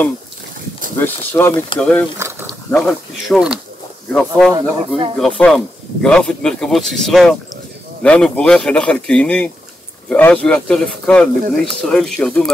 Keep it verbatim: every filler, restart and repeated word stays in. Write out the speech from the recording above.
וסיסרא מתקרב, נחל קישון גרפם, נחל גובים גרפם, גרף את מרכבות סיסרא, לאן הוא בורח? אל נחל קיני, ואז הוא היה טרף קל לבני ישראל שירדו.